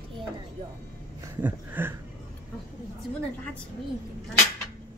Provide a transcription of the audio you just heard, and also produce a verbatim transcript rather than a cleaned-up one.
天哪，有！哦，椅子不能拉前面一点吗？